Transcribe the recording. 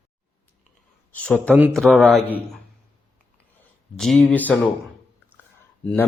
ಸ್ವತಂತ್ರರಾಗಿ ಜೀವಿಸಲು.